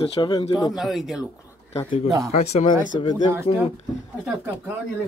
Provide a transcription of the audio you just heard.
Deci avem de lucru. Toamna e de lucru. Categoric. Da. Hai să mergem să vedem cum... Astea sunt capcanele.